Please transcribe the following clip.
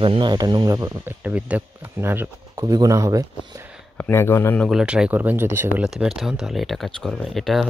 না, এটা নোংরা একটা বিদ্যা, আপনার খুবই গুনাহ হবে। আপনি আগে অন্যান্যগুলো ট্রাই করবেন, যদি সেগুলোতে ব্যর্থ হন তাহলে এটা কাজ করবে। এটা।